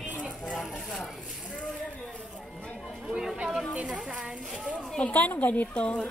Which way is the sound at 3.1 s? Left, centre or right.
Centre.